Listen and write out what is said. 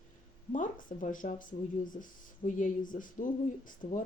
Маркс вважав своєю заслугою створення.